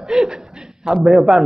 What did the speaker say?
他没有办。